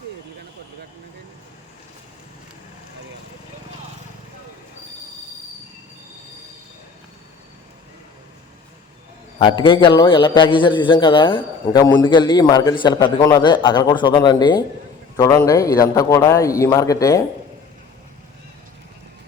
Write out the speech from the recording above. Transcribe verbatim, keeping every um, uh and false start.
అరటికాయ గెల్లో ఎలా ప్యాక్ చేశారో చూసాం కదా. ఇంకా ముందుకెళ్ళి ఈ మార్కెట్ చాలా పెద్దగా ఉన్నది, అక్కడ కూడా చూద్దాం రండి. చూడండి, ఇదంతా కూడా ఈ మార్కెటే.